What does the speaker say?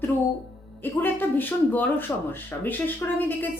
এগুলো একটা ভীষণ বড় সমস্যা। বিশেষ করে আমি দেখেছি।